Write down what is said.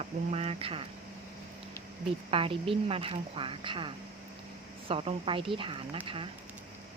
ลงมาค่ะ บิดปลายริบบิ้นมาทางขวาค่ะ สอดลงไปที่ฐานนะคะ